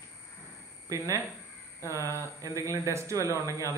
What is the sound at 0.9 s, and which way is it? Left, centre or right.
Speech, right.